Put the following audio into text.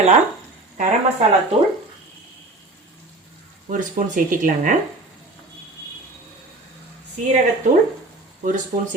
கரம் மசாலா தூள் 1 ஸ்பூன் சேர்த்திக்கலாங்க. சீரகத்தூள் 1 ஸ்பூன்.